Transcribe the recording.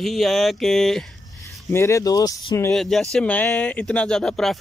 यही है कि मेरे दोस्त, जैसे मैं इतना ज़्यादा प्रॉफिट।